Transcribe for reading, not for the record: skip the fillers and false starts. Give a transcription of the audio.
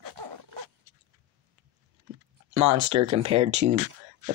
monster compared to the